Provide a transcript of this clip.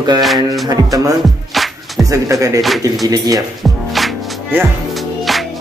Bukan hari pertama. Besok kita akan ada aktiviti lagi ya. Ya.